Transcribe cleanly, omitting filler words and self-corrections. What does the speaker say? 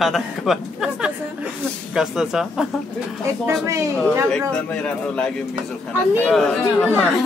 खानाको कस्तो छ? एकदमै राम्रो लाग्यो मिजो खाना।